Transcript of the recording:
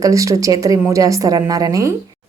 Stitch అయితే remove చేస్తారన్నారని.